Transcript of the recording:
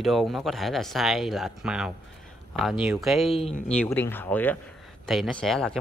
Video nó có thể là sai lệch màu. Nhiều cái điện thoại á thì nó sẽ là cái.